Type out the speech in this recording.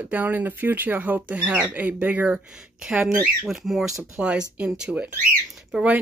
Down in the future, I hope to have a bigger cabinet with more supplies into it. But right